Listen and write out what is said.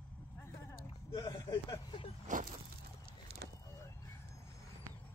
Yeah. All right.